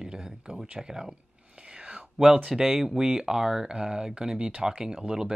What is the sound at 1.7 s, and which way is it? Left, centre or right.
Whispering, centre.